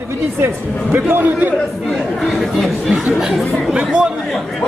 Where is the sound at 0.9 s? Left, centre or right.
Right.